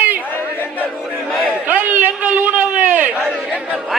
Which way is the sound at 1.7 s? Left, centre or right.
Right.